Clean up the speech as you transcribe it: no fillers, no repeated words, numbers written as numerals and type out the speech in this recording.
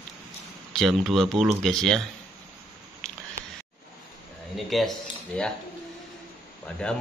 Jam 20 guys ya. Nah, ini guys ya. Pada.